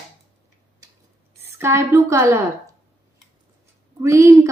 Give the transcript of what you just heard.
Sky blue color, green.